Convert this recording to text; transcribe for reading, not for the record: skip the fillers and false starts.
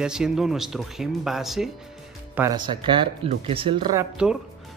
Siendo nuestro gen base para sacar lo que es el Raptor.